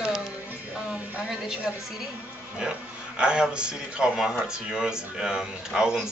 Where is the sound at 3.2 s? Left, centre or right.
Centre.